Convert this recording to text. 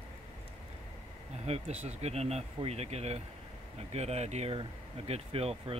I hope this is good enough for you to get a good idea, a good feel for